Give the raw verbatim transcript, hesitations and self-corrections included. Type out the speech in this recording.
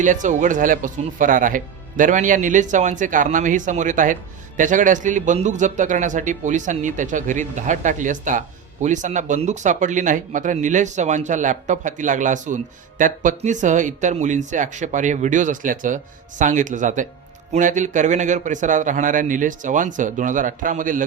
केल्याचं उघड झाल्यापासून फरार आहे. दरम्यान या निलेश चव्हाणचे कारनामेही समोर येत आहेत. त्याच्याकडे असलेली बंदूक जप्त करण्यासाठी पोलिसांनी त्याच्या घरी धाड टाकली असता पोलिसांना बंदूक सापडली नाही. मात्र निलेश चव्हाणच्या लॅपटॉप हाती लागला असून त्यात पत्नीसह इतर मुलींचे आक्षेपार्ह व्हिडिओज असल्याचं सांगितलं जात आहे. पुण्यातील कर्वेनगर परिसरात राहणाऱ्या निलेश चव्हाणचं दोन हजार अठरामध्ये लग्न.